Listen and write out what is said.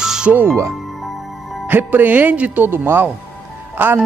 Repreende todo mal.